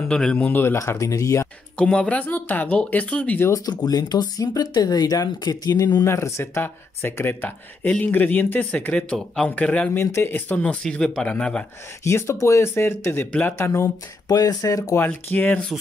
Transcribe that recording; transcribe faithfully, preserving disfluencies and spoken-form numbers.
En el mundo de la jardinería. Como habrás notado, estos videos truculentos siempre te dirán que tienen una receta secreta, el ingrediente secreto, aunque realmente esto no sirve para nada. Y esto puede ser té de plátano, puede ser cualquier sustancia.